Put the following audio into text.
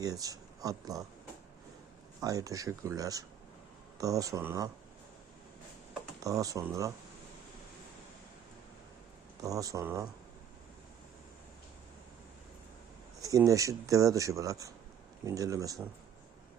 Geç. Atla. Hayır, teşekkürler. Daha sonra. Daha sonra. Daha sonra. Etkinleştir, devre dışı bırak. Güncellemesin.